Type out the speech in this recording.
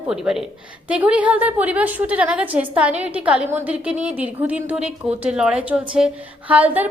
পরিবারের। তেঘরি হালদার পরিবার সূত্রে জানা গেছে, স্থানীয় একটি কালী মন্দিরকে নিয়ে দীর্ঘদিন ধরে কোর্টে লড়াই চলছে হালদার।